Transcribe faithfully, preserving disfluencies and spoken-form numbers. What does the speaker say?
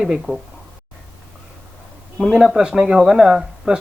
ಬೇಕು. ಮುಂದಿನ ಪ್ರಶ್ನೆಗೆ ಹೋಗೋಣ. ಪ್ರಶ್ನೆ.